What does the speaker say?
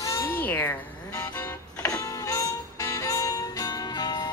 Here.